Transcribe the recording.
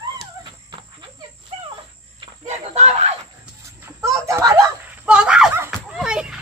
Điện của tôi mày. Tôi không cho bà được. Bỏ ra. Mày.